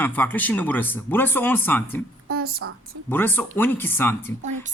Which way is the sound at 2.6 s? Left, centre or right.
Right.